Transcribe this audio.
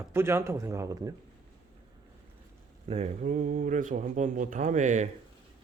나쁘지 않다고 생각하거든요. 네, 그래서 한번 뭐 다음에.